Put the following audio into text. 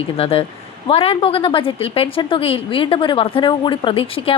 വരാൻ പോകുന്ന ബജറ്റിൽ പെൻഷൻ തുകയിൽ വീണ്ടും ഒരു വർധനവ് കൂടി പ്രതീക്ഷിക്കാം.